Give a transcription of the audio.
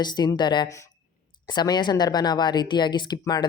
ತಿಂತಾರೆ. ಸಮಯ ಸಂದರ್ಭ ನಾವು ಆ ರೀತಿಯಾಗಿ ಸ್ಕಿಪ್ ಮಾಡೋದು.